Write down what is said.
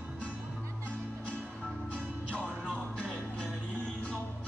Yo no te he querido.